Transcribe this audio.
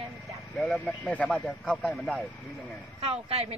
จับ แล้วไม่สามารถจะเข้าใกล้มันได้หรือยังไง เข้าใกล้ไม่